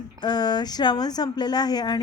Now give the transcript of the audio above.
श्रावण संपलेला आहे आणि.